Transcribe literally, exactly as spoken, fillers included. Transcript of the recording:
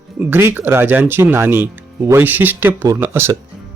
Greek राजांची नाणी वैशिष्ट्यपूर्ण असत.